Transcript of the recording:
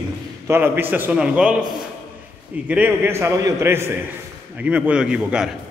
Todas las vistas son al golf y creo que es al hoyo 13. Aquí me puedo equivocar.